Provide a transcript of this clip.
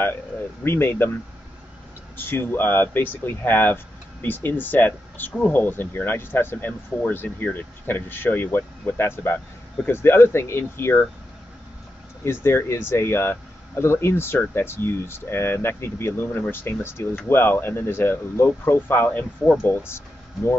Remade them to basically have these inset screw holes in here, and I just have some M4s in here to kind of just show you what that's about. Because the other thing in here is there is a little insert that's used, and that can either be aluminum or stainless steel as well. And then there's a low profile M4 bolts.